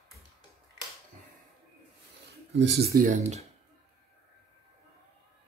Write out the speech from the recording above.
And this is the end.